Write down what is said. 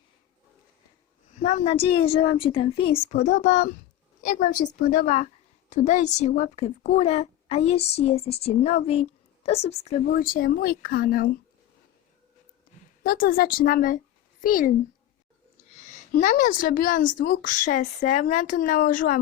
Mam nadzieję, że Wam się ten film spodoba. Jak Wam się spodoba, to dajcie łapkę w górę, a jeśli jesteście nowi, to subskrybujcie mój kanał. No to zaczynamy film. Namiot zrobiłam z dwóch krzeseł, na to nałożyłam